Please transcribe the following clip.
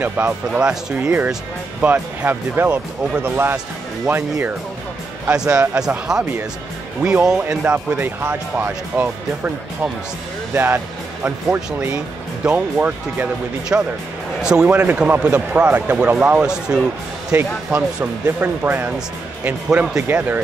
About for the last 2 years, but have developed over the last 1 year. As a hobbyist, we all end up with a hodgepodge of different pumps that unfortunately don't work together with each other. So we wanted to come up with a product that would allow us to take pumps from different brands and put them together.